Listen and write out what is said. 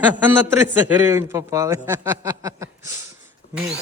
На 30 гривень попали. Ні.